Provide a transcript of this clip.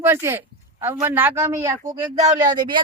પડશે. હવે મને ના ગમે યાર, કોક એક દાવ લેવા દે બે.